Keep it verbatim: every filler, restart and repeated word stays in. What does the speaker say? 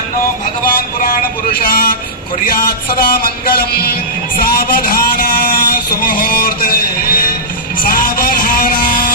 భగవాన్ పురాణ పురుష కుర్యాత్ సదా మంగళం. సావధాన సుముహూర్తే సావధాన.